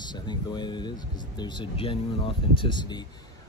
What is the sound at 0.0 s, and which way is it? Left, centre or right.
Speech, centre.